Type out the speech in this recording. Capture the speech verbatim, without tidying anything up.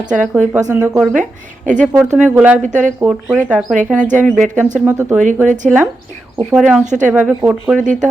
বাচ্চারা খুবই পছন্দ করবে। এই যে প্রথমে গোলার ভিতরে কোট করে তারপর এখানে যে আমি ব্রেড ক্রামসের মতো তৈরি করেছিলাম, উপরের অংশটা এভাবে কোট করে দিতে।